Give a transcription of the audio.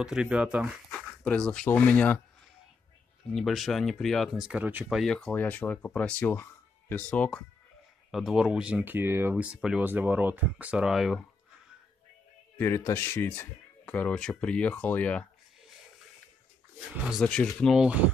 Вот, ребята, произошло у меня небольшая неприятность. Короче, поехал я, человек попросил песок. Двор узенький, высыпали возле ворот к сараю перетащить. Короче, приехал я, зачерпнул.